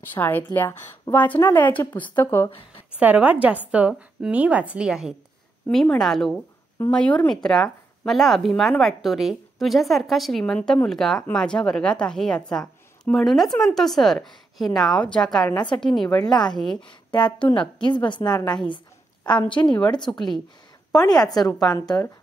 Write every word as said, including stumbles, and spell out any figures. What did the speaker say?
शाळेतल्या वाचनालयाची पुस्तकं सर्वात जास्त मी वाचली आहेत. मी म्हणालो, मयूर मित्रा, मला अभिमान वाटतो रे, तुझ्यासारखा श्रीमंत मुलगा माझ्या वर्गात आहे याचा. म्हणूनच म्हणतो सर, हे नाव ज्या कारणासाठी निवडलं आहे त्यात तू नक्कीच बसणार नाहीस. आमची निवड चुकली, पण याचं रूपांतर.